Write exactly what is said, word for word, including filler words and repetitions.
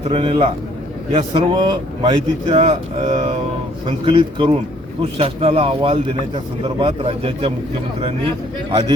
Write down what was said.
यंत्रणेला या सर्व माहितीच्या अ, संकलित करून तो शासनाला अहवाल देण्याच्या संदर्भात राज्याच्या मुख्यमंत्र्यांनी आदेश.